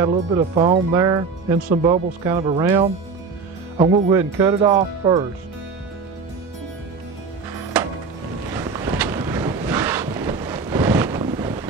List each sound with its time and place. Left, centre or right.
0.0 s speech: centre
7.7 s music: centre
8.5 s wind noise: centre